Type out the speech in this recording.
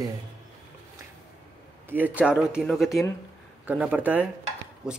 ये चारों तीनों के तीन करना पड़ता है।